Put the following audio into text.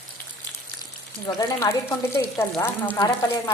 ಇದು ಒಗ್ಗರಣೆ ಮಾಡಿಟ್ಕೊಂಡಿದ್ದೆ ಇತ್ತಲ್ವಾ, ನಾವು ಖಾರ ಪಲ್ಯ.